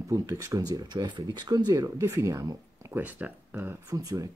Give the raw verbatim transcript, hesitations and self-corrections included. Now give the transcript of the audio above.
Punto x con zero, cioè f di x con zero, definiamo questa uh, funzione.